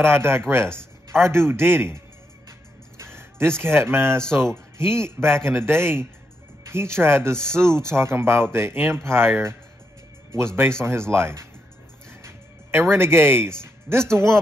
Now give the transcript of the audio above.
But I digress. Our dude Diddy, this cat, man, so he, back in the day, he tried to sue talking about that Empire was based on his life. And Renegades, this the one